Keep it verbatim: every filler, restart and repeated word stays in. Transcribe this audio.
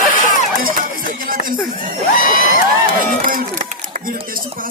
Test ఆఫీసర్కి ఎలా తెలుస్తుంది సార్? వెళ్ళిపోయాడు వీడు. Test pass.